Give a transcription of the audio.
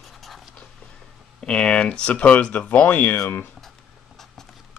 And suppose the volume